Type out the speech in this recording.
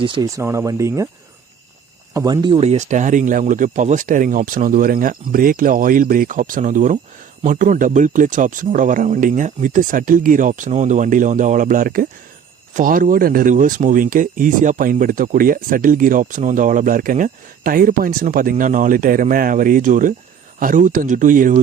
ரெஜிஸ்ட்ரேஷனான வண்டிங்க. வண்டியுடைய ஸ்டேரிங்கில் உங்களுக்கு power steering option வந்து வருங்க. பிரேக்கில் oil break option வந்து வரும். மற்றும் டபுள் கிளச் ஆப்ஷனோட வர வண்டிங்க. வித் சட்டில் கீர் ஆப்ஷனும் வந்து வண்டியில் வந்து அவைலபிளாக இருக்குது. Forward and reverse மூவிங்க்கு ஈஸியாக பயன்படுத்தக்கூடிய சட்டில் கீர் ஆப்ஷனும் வந்து அவைலபிளாக இருக்குங்க. டயர் பாயிண்ட்ஸ்னு பார்த்தீங்கன்னா நாலு டயருமே ஆவரேஜ் ஒரு 65 டு 70.